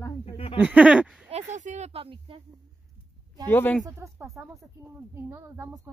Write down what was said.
Eso sirve para mi casa. Y a veces nosotros pasamos aquí y no nos damos cuenta.